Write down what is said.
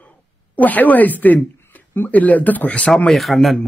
Waxay u haysteen, dadku xisaab ma yaqaanaan.